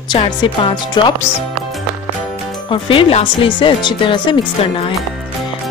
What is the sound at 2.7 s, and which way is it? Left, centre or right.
Speech, left.